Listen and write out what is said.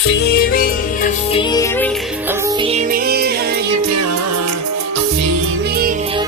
अफीमी अफीमी अफीमी है ये प्यार, अफीमी।